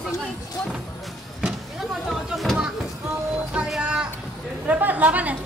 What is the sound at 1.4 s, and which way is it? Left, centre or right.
Speech, centre.